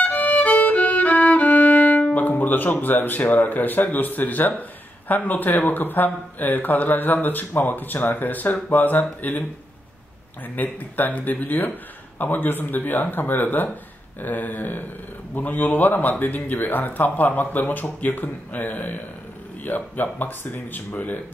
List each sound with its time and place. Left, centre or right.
0.0 s violin: left
9.2 s speech: left
10.5 s speech: left